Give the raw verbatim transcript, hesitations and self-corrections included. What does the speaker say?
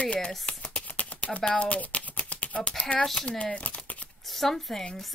About a passionate something.